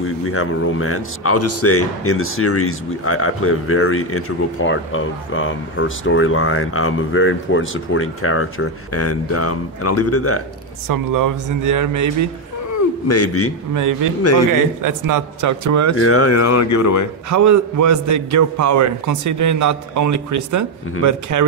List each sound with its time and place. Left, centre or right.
0.0 s a man's voice: left
10.9 s speech: right
13.1 s a man's voice: left
13.7 s a man's voice: right
16.0 s speech: left
17.3 s a man's voice: right